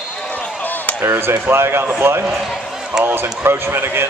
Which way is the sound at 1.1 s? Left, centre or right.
Right.